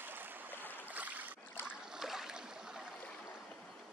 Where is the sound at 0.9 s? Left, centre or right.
Right.